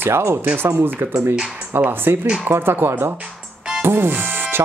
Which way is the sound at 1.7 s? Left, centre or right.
Right.